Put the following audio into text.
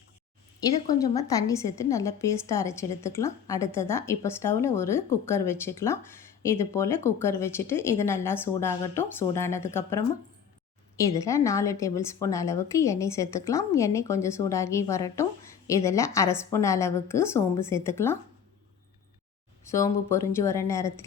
இதை கொஞ்சமாக தண்ணி சேர்த்து நல்லா பேஸ்ட்டாக அரைச்சி எடுத்துக்கலாம். அடுத்ததாக இப்போ ஸ்டவ்வில் ஒரு குக்கர் வச்சுக்கலாம். இது போல் குக்கர் வச்சுட்டு இது நல்லா சூடாகட்டும். சூடானதுக்கப்புறமா இதில் 4 டேபிள் ஸ்பூன் அளவுக்கு எண்ணெய் சேர்த்துக்கலாம். எண்ணெய் கொஞ்சம் சூடாகி வரட்டும். இதில் அரை ஸ்பூன் அளவுக்கு சோம்பு சேர்த்துக்கலாம். சோம்பு பொரிஞ்சு வர நேரத்தில்.